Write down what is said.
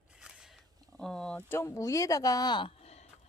좀 위에다가.